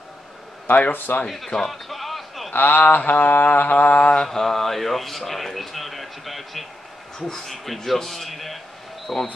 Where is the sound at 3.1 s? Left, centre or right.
Left.